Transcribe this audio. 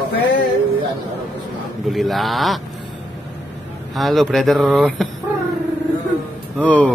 Alhamdulillah. Halo brother. Oh.